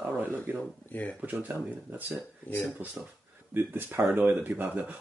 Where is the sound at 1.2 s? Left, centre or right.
Right.